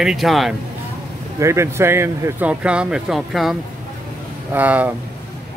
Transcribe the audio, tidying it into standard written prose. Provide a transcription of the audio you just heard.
Anytime. They've been saying it's gonna come, it's gonna come.